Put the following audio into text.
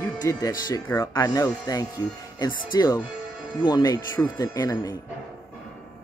You did that shit, girl. I know, thank you. And still, you won't make truth an enemy.